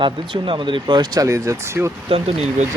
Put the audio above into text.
তাদের জন্য আমাদের এই প্রয়াস চালিয়ে যাচ্ছি। অত্যন্ত নির্ভেজাল।